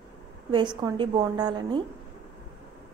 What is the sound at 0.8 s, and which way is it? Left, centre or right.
A woman's voice, centre.